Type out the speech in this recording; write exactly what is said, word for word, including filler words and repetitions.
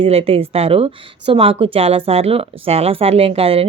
అయితే ఇస్తారు. సో మాకు చాలాసార్లు చాలాసార్లు ఏం కాదులేండి.